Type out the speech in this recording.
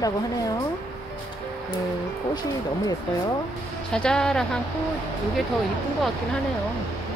라고 하네요. 네, 꽃이 너무 예뻐요. 자잘한 꽃, 이게 더 이쁜 것 같긴 하네요.